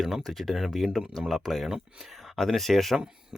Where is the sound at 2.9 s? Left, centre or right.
Centre.